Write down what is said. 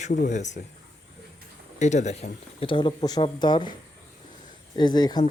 শুরু হয়েছে। এটা দেখেন, এটা হলো প্রসাবদ্বার। এই যে এখান।